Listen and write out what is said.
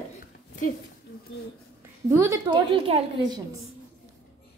50. Do the total calculations.